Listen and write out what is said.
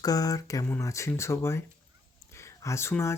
নমস্কার, কেমন আছেন সবাই? আসুন আজ।